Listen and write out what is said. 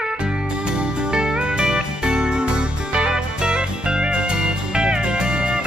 (no speech)